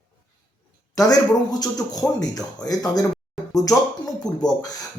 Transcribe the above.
তাদের ব্রহ্মচর্য খণ্ডিত হয়, তাদের যত্নপূর্বক।